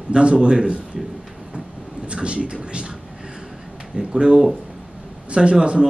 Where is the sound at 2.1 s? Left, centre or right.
Right.